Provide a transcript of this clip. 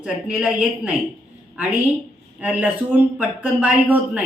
चटणीला येत नाही आणि लसूण पटकन बारीक होत नाही.